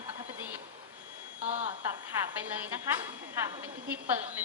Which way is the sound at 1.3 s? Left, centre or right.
Right.